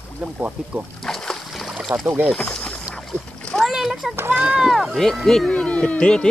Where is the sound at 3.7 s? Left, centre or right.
Centre.